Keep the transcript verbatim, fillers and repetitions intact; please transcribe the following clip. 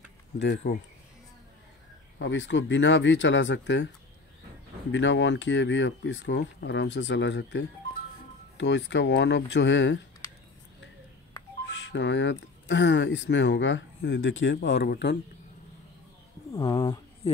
देखो अब इसको बिना भी चला सकते हैं, बिना ऑन किए भी आप इसको आराम से चला सकते हैं। तो इसका ऑन ऑफ जो है शायद इसमें होगा, ये देखिए पावर बटन।